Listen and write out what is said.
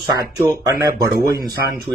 સાચો અને ભડવો ઇન્સાન છું.